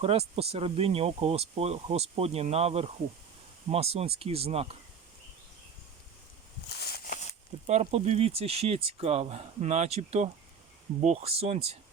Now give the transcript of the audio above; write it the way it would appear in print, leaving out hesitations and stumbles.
Хрест посередині, око Господнє наверху, масонський знак. Тепер подивіться ще цікаве, начебто Бог Сонця.